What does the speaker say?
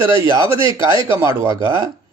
ಯಾವುದೇ ಕಾಯಕ ಮಾಡುವಾಗ.